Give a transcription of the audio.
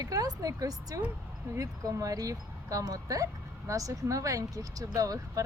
Прекрасний костюм від комарів Камотек, наших новеньких чудових.